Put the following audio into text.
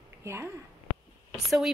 Yeah. So we